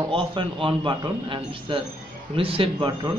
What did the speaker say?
Off and on button, and it's the reset button.